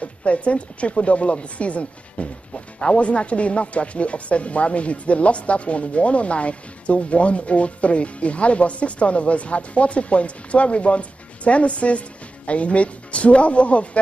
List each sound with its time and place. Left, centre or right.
0.0 s speech: left